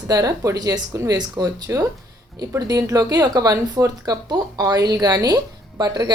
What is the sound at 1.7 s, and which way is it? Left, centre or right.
Speech, right.